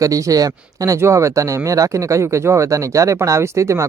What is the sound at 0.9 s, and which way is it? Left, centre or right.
Speech, right.